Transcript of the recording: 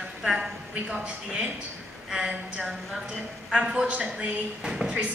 But we got to the end and loved it. Unfortunately, through